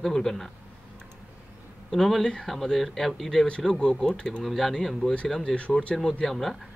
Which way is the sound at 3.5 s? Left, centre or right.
Centre.